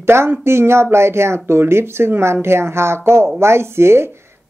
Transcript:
တင်းတီႉၺွပ်းလႆႈထႅင်ႈ တူဝ်လိပ်းသိုၵ်းမၢၼ်ႈထႅင်ႈႁႃႈၵေႃႉဝၢႆးသေ